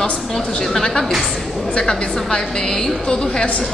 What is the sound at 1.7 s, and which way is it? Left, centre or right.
A woman's voice, left.